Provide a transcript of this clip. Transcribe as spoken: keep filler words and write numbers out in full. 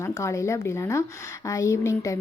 காலையில் அப்படி இல்லைன்னா ஈவினிங் டைம்.